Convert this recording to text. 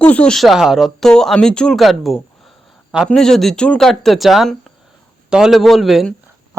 কুসুর সাহার অর্থ আমি চুল কাটবো। আপনি যদি চুল কাটতে চান তাহলে বলবেন।